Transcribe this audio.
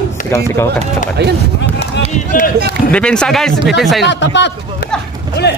Sigaw, sigaw ka. Ayan. Depensa guys, depensa. Tapat, tapat.